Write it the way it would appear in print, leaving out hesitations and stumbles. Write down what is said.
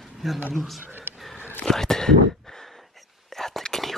Yalla, los. Leute, er hat eine Knie.